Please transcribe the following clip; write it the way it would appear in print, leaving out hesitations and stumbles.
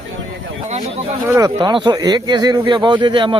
મિત્રો, 381 રૂપિયા ભાવ છે. આમાં.